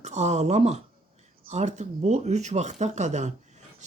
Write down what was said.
Ağlama. Artık bu üç vakte kadar.